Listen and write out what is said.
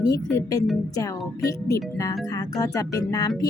นี่คือเป็นแจ่วพริกดิบนะคะ ก็จะเป็นน้ำพริก